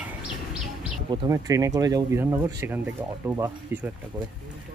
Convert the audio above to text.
প্রথমে ট্রেনে করে যাবো বিধাননগর, সেখান থেকে অটো বা কিছু একটা করে।